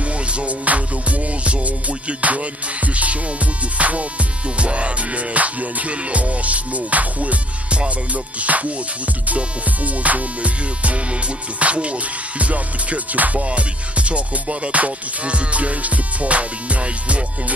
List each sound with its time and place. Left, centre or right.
0.3 s music: right
2.0 s music: right
10.0 s music: right